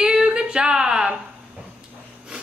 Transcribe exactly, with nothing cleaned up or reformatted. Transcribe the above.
Good job.